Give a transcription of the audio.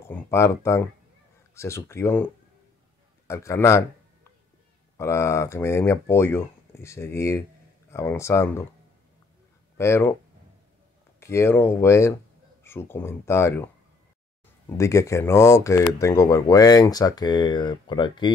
Compartan, se suscriban al canal para que me den mi apoyo y seguir avanzando. Pero quiero ver su comentario. Dije que no, que tengo vergüenza, que por aquí.